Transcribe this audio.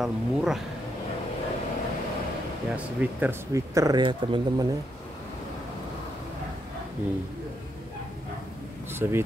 Murah ya, sweater-sweater ya teman-teman ya.